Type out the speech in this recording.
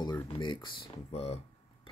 Mix of